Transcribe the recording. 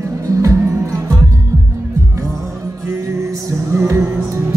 Quando que esse amor.